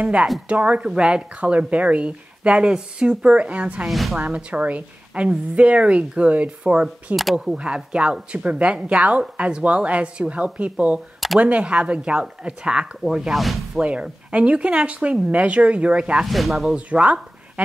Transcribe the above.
That dark red color berry that is super anti-inflammatory and very good for people who have gout, to prevent gout as well as to help people when they have a gout attack or gout flare. And you can actually measure uric acid levels drop.